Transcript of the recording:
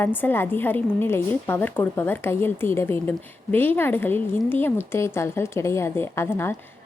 Cancel அதிகாரி முன்னிலையில் power கொடுப்பவர் கையெழுத்து இட வேண்டும். வெளிநாடுகளில் இந்திய முத்திரைத்தாள்கள் கிடையாது. அதனால்.